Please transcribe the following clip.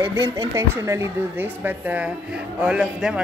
I didn't intentionally do this, but all of them are.